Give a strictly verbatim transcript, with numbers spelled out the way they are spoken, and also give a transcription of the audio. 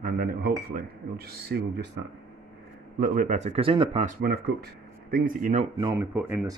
And then it'll hopefully, it'll just seal just that little bit better. Because in the past, when I've cooked things that you don't normally put in the